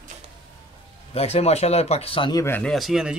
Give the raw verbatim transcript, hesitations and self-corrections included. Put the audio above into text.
वैसे माशाल्लाह पाकिस्तानी बहनें ऐसी हैं ना जी।